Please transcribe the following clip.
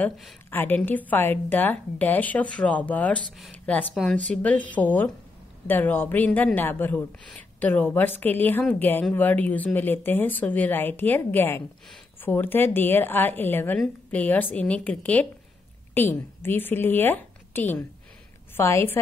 Identified the dash of robbers responsible for the robbery in the neighbourhood. तो robbers के लिए हम gang word use में लेते हैं, so we write here gang. Fourth है there are 11 players in a cricket team, we fill here team. 5 है।